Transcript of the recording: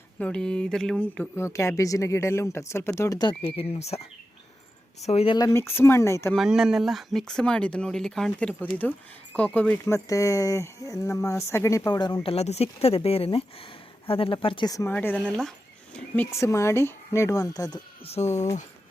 ನೋಡಿ, ಇದರಲ್ಲಿ ಉಂಟು ಕ್ಯಾಬೇಜಿನ ಗಿಡ ಎಲ್ಲ ಉಂಟು, ಅದು ಸ್ವಲ್ಪ ದೊಡ್ಡದಾಗಬೇಕು ಇನ್ನೂ ಸಹ. ಸೊ ಇದೆಲ್ಲ ಮಿಕ್ಸ್ ಮಣ್ಣು ಆಯಿತಾ, ಮಣ್ಣನ್ನೆಲ್ಲ ಮಿಕ್ಸ್ ಮಾಡಿದ್ದು ನೋಡಿ, ಇಲ್ಲಿ ಕಾಣ್ತಿರ್ಬೋದು. ಇದು ಕೋಕೋಬೀಟ್ ಮತ್ತು ನಮ್ಮ ಸಗಣಿ ಪೌಡರ್ ಉಂಟಲ್ಲ, ಅದು ಸಿಗ್ತದೆ ಬೇರೆಯೇ. ಅದೆಲ್ಲ ಪರ್ಚೇಸ್ ಮಾಡಿ ಅದನ್ನೆಲ್ಲ ಮಿಕ್ಸ್ ಮಾಡಿ ನೆಡುವಂಥದ್ದು. ಸೊ.